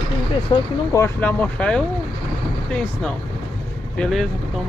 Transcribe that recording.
Tem pessoa que não gosta de amostrar, eu não tenho isso não. Beleza? Então.